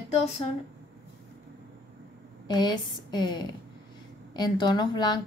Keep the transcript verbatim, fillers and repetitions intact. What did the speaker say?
Dawson es eh, en tonos blancos.